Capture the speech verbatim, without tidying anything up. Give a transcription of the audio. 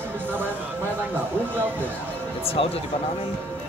Beieinander. Unglaublich. Jetzt haut er die Bananen.